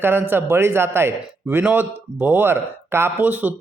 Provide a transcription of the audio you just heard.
शेतकऱ्यांचा बळी जात आहे. विनोद भोवर, कापूस.